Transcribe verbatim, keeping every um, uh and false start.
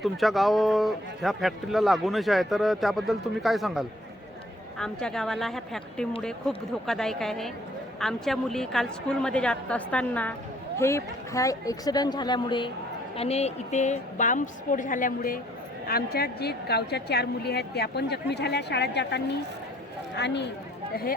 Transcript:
तुमच्या गाव ह्या फॅक्टरीला लागूनच आहे, तर त्याबद्दल तुम्ही काय सांगाल? आमच्या गावाला ह्या फॅक्टरीमुळे खूप धोकादायक आहे. आमच्या मुली काल स्कूलमध्ये जात असताना हे ह्या ॲक्सिडंट झाल्यामुळे आणि इथे बांब स्फोट झाल्यामुळे आमच्या जे गावच्या चार मुली आहेत त्या पण जखमी झाल्या शाळेत जाताना आणि हे.